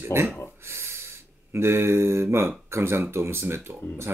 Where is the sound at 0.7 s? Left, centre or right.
Right.